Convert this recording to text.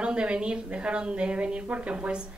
De venir porque pues.